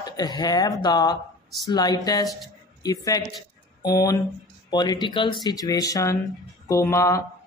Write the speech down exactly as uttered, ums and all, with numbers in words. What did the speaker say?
Have the slightest effect on political situation, comma.